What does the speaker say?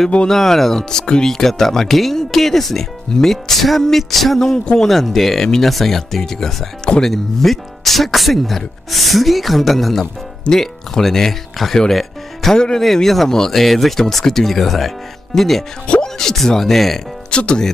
ルボナーラの作り方。まあ、原型ですね。めちゃめちゃ濃厚なんで、皆さんやってみてください。これね、めっちゃ癖になる。すげえ簡単なんだもん。で、これね、カフェオレ。カフェオレね、皆さんも、ぜひとも作ってみてください。でね、本日はね、ちょっとね、